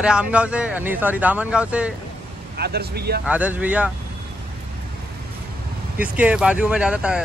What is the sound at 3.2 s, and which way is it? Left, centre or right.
Speech, centre.